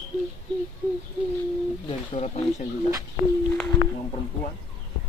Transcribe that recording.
Dari suara tangisnya juga, bukan perempuan.